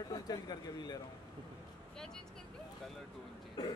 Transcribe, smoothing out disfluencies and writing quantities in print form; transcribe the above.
Tone change करके भी ले रहा हूँ। क्या चेंज करके? Colour tone change.